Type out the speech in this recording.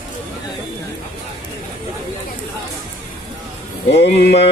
ओम।